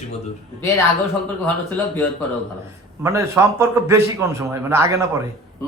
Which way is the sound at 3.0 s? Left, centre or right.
Centre.